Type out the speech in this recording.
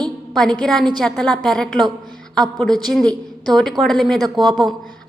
పనికిరాని చెత్తలా పెరట్లో. అప్పుడొచ్చింది తోటికోడలి మీద కోపం.